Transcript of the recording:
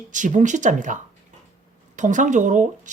지붕 시자입니다. 통상적으로.